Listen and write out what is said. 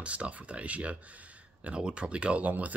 Stuff with ASIO, and I would probably go along with